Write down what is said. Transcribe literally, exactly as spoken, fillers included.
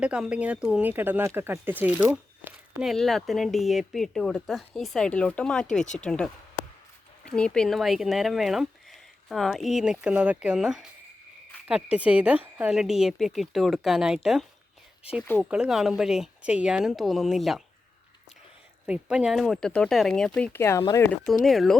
കമ്പിങ്ങനെ തൂങ്ങി കിടന്നൊക്കെ കട്ട് ചെയ്തു. പിന്നെ എല്ലാത്തിനും D A P ഇട്ട് കൊടുത്ത് ഈ സൈഡിലോട്ട് മാറ്റി വെച്ചിട്ടുണ്ട്. ഇനിയിപ്പോൾ ഇന്ന് വൈകുന്നേരം വേണം ഈ നിൽക്കുന്നതൊക്കെ ഒന്ന് കട്ട് ചെയ്ത് അതിൽ D A P ഒക്കെ ഇട്ട് കൊടുക്കാനായിട്ട്. പക്ഷേ ഈ പൂക്കൾ കാണുമ്പോഴേ ചെയ്യാനും തോന്നുന്നില്ല. അപ്പോൾ ഇപ്പം ഞാൻ മുറ്റത്തോട്ട് ഇറങ്ങിയപ്പോൾ ഈ ക്യാമറ എടുത്തുന്നേ ഉള്ളൂ.